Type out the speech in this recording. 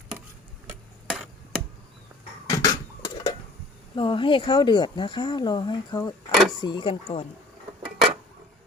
รอให้เขาเดือดนะคะ รอให้เขาเอาสีกันก่อน